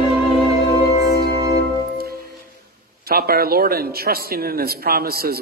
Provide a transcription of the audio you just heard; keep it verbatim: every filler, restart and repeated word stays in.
Taught by our Lord and trusting in his promises,